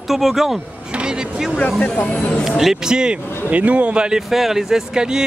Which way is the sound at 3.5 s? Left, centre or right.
Right.